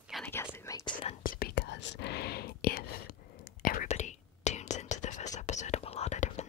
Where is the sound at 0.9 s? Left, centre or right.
Left.